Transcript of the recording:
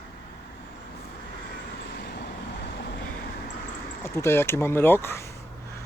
A tutaj jaki mamy rok?